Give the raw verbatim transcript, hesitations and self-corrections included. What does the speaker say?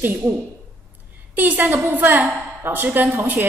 地物。第三个部分，老师跟同学。